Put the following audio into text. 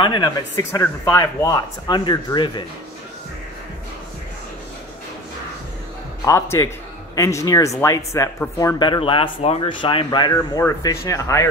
Running them at 605 watts, underdriven. Optiq engineers lights that perform better, last longer, shine brighter, more efficient, higher